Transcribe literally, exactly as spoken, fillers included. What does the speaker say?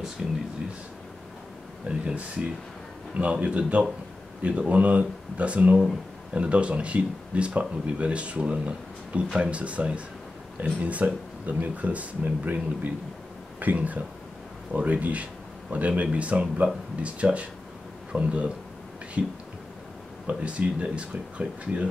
Skin disease, and you can see now if the dog, if the owner doesn't know and the dog's on heat, this part will be very swollen, uh, two times the size, and inside the mucous membrane will be pink uh, or reddish, or there may be some blood discharge from the heat. But you see that is quite, quite clear.